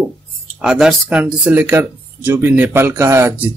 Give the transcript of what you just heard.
others country से लेकर जो भी नेपाल का है,